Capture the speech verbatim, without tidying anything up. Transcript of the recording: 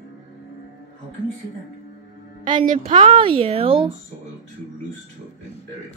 How can you say that? And the pile. Soil too loose to have been buried.